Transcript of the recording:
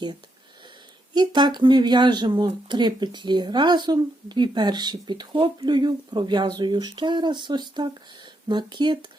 І так ми в'яжемо три петлі разом, дві перші підхоплюю, пров'язую ще раз ось так, накид.